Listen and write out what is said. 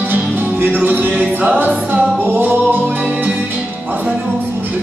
И друзей за собой позовем слушать.